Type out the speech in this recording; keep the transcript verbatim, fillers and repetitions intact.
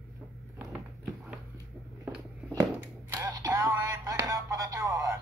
This town ain't big enough for the two of us.